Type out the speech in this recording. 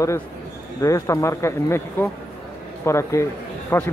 De esta marca en México para que fácilmente.